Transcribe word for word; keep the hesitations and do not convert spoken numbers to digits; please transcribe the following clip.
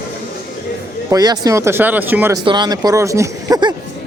Пояснювати ще раз, чому ресторани порожні.